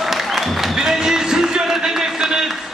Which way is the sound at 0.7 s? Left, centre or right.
Centre.